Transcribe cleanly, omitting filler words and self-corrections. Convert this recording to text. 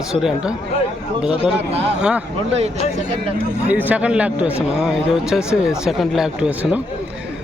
సూర్య అంట బ్రదర్. ఇది second lactation. ఇది వచ్చేసి సెకండ్ లాక్టేషన్.